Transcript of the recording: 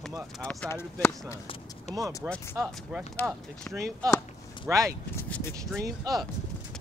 Come up, outside of the baseline. Come on, brush up, brush up, extreme up, right, extreme up.